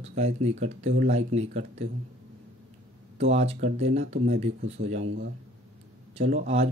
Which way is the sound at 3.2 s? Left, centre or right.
Centre.